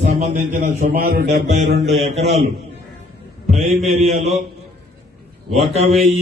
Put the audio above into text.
సంబంధించిన సుమారు 72 ఎకరాలు ప్రైమ్ ఏరియాలో 1000.